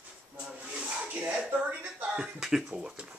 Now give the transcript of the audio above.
I can add 30 to 30. People looking for.